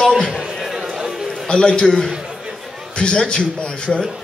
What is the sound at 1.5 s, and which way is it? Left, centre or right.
Speech, left.